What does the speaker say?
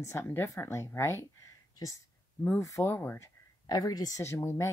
Something differently, right? Just move forward. Every decision we make.